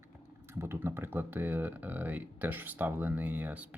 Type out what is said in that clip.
Бо тут, наприклад, теж вставлений.